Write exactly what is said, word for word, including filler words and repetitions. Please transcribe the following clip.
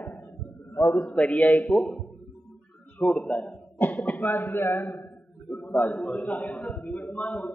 और उस पर्याय को छोड़ता है। उत्पाद। उत्पाद।